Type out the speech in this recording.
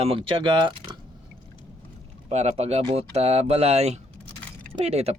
Magtiyaga para pag-abot ha balay, may-ada kita